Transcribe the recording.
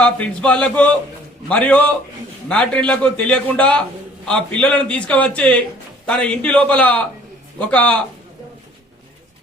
ప్రిన్సిపాళ్లకు మరియు మ్యాట్రిన్లకు తెలియకుండా ఆ పిల్లలను తీసుకువచ్చి తన ఇంటి లోపల ఒక